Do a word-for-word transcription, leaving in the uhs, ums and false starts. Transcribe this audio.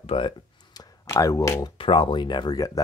But I will probably never get that.